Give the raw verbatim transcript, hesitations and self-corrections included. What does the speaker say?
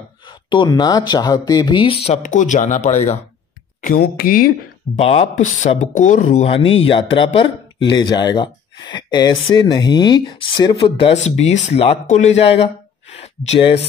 तो ना चाहते भी सबको जाना पड़ेगा, क्योंकि बाप सबको रूहानी यात्रा पर ले जाएगा। ऐसे नहीं सिर्फ दस बीस लाख को ले जाएगा। जैसे।